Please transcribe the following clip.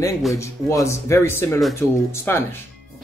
Language was very similar to Spanish.